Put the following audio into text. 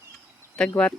Tagwat.